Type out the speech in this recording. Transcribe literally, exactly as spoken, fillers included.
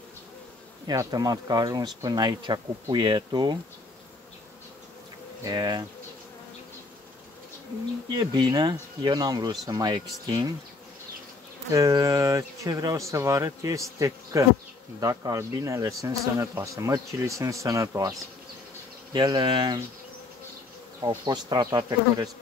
Iată matca a ajuns până aici cu puietul. E, e bine, eu n-am vrut să mai extind. Ce vreau să vă arăt este că dacă albinele sunt sănătoase, mătcile sunt sănătoase, ele au fost tratate corespunzător.